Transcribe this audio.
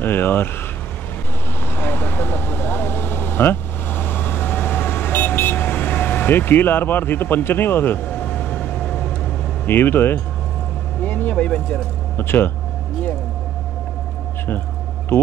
अरे यार हैं ये कील आर पार थी तो पंचर नहीं हुआ फिर? ये भी तो है। ये नहीं है भाई पंचर। अच्छा ये है पंचर। अच्छा। तो।